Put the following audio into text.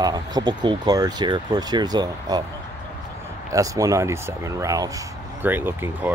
A couple cool cars here. Of course, here's a S197 Roush. Great looking car.